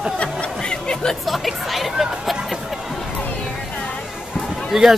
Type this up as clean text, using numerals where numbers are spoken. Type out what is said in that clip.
He looks all excited about it. You guys.